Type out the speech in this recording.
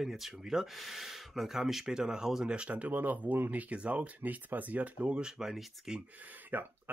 Denn jetzt schon wieder? Und dann kam ich später nach Hause und der stand immer noch, Wohnung nicht gesaugt, nichts passiert, logisch, weil nichts ging. Ja.